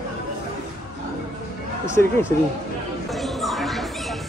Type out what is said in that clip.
यसरी के यसरी।